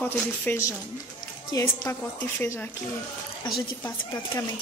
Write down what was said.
Pacote de feijão, que esse pacote de feijão aqui, a gente passa praticamente.